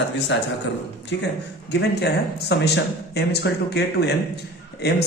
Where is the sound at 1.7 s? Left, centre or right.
Left.